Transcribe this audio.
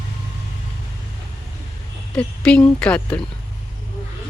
Pink ಆತುಂಡು.